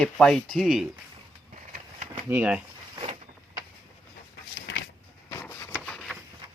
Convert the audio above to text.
ไปที่ นี่ไง